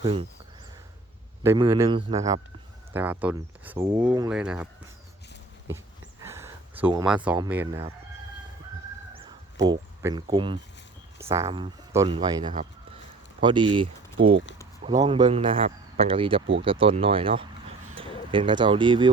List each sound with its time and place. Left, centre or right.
0.0 s a man's voice: centre
1.5 s a man's voice: centre
6.2 s speech: centre
9.1 s a sound: centre
11.2 s a man's voice: centre